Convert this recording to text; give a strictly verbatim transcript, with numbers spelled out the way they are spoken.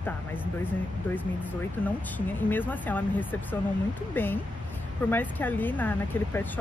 Tá, mas em dois mil e dezoito não tinha. E mesmo assim ela me recepcionou muito bem. Por mais que ali na, naquele pet shop